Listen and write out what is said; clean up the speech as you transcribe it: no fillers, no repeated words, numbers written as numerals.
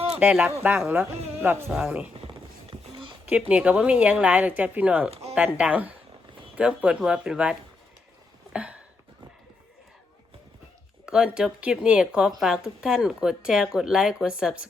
ได้รับบ้างเนาะรอบสองนี่ คลิปนี้ก็บ่มีหยังหลายหรอกจ้ะพี่น้องตันดัง เรื่องปวดหัวเป็นหวัด ก่อนจบคลิปนี้ขอฝากทุกท่านกดแชร์กดไลค์กด Subscribe.